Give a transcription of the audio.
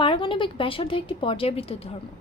পারমাণবিক ব্যাসার্ধ একটি পর্যাবৃত্ত ধর্ম।